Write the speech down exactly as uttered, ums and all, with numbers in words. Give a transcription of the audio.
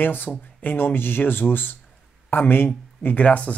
Bênção em nome de Jesus. Amém. E graças